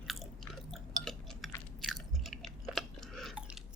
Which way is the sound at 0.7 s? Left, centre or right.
Centre.